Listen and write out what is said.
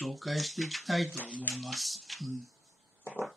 紹介していきたいと思います。うん。